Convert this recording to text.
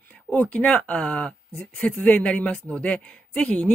大きな節税になりますので、ぜひ。